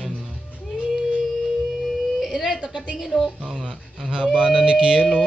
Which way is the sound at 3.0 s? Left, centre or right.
Centre.